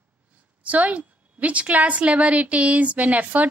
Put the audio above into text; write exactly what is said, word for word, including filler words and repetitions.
So which class lever it is? When effort